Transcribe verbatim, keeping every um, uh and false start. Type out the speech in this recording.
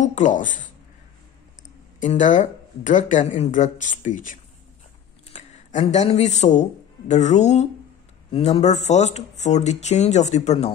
Clause in the direct and indirect speech. And then we saw the rule number first for the change of the pronoun.